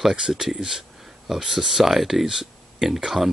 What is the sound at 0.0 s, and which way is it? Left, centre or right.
Speech, centre.